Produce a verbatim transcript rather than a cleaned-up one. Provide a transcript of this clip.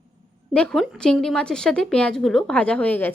দেখুন, চিংড়ি মাছের সাথে পেঁয়াজগুলো ভাজা হয়ে গেছে।